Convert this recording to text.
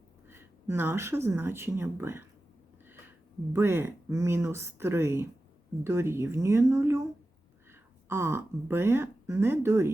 Наше значення b. B мінус 3 дорівнює 0, а b не дорівнює.